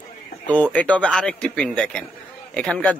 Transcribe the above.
তো এটা হবে আরেকটি প্রিন্ট দেখেন, এখানকার।